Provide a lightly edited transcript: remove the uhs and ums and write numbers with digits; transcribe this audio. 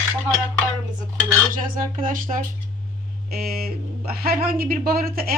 Baharatlarımızı kullanacağız arkadaşlar. Herhangi bir baharatı.